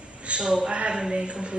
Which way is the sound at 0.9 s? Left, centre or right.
Right.